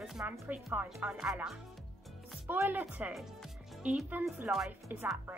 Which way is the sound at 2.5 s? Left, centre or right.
Right.